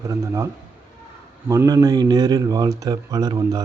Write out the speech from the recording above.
பிறந்த நாள். மன்னனை நேரில் வாழ்த்த பலர் வந்தார்கள்.